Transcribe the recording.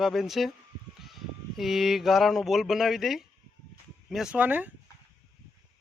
બેન છે એ ગારાનો બોલ બનાવી દે મેસવાને.